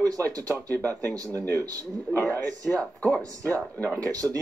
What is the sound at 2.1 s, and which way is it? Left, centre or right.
Speech, left.